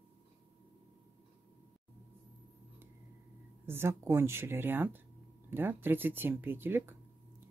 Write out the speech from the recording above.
Закончили ряд, да, 37 петелек.